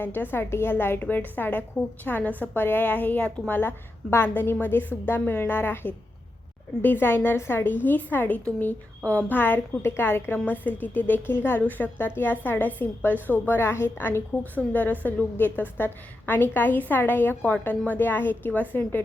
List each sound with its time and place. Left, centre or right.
0.0 s a woman's voice: left